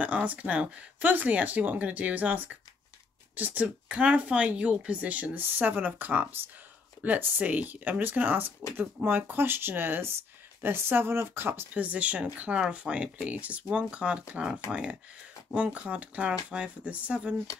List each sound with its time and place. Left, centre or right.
0.0 s speech: right